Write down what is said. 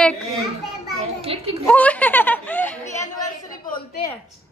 Happy anniversary बोलते हैं।